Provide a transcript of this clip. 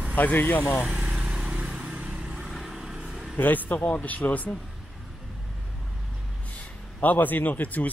Also hier haben wir Restaurant geschlossen. Aber was ich noch dazu